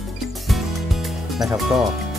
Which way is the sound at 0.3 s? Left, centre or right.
Centre.